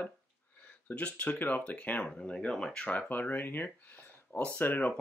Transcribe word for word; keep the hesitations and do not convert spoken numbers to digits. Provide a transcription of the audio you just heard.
So I just took it off the camera and I got my tripod right here. I'll set it up.